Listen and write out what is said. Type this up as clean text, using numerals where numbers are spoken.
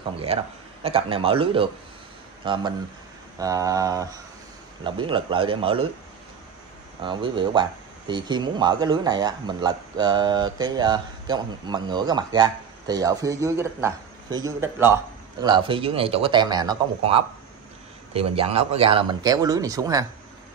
Không rẻ đâu. Cái cặp này mở lưới được, mình là biến lật lại để mở lưới, quý vị các bạn. Thì khi muốn mở cái lưới này á, mình lật cái mặt ngửa cái mặt ra thì ở phía dưới cái đít nè, phía dưới cái đít lo, tức là phía dưới ngay chỗ cái tem này nó có một con ốc, thì mình vặn ốc nó ra là mình kéo cái lưới này xuống ha.